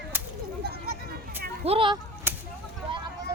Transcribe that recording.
ঘুরো।